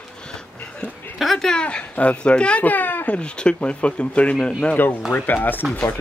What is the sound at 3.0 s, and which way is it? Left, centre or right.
Speech, centre.